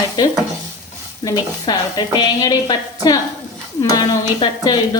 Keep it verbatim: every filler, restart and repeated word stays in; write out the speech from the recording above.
ആയിട്ട് ഒന്ന് മിക്സ് ആവട്ടെ. തേങ്ങയുടെ ഈ പച്ച മണവും ഈ പച്ച ഇതും.